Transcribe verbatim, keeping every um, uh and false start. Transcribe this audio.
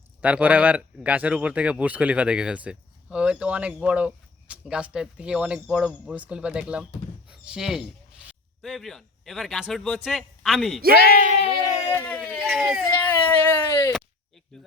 তারপরে আবার গাছের উপর থেকে বুর্জ খলিফা দেখে ফেলছে। হয়তো অনেক বড় গাছটার থেকে অনেক বড় বুর্জ খলিফা দেখলাম সেই। তো এভরিওয়ান, এবার গাছে উঠবো হচ্ছে আমি।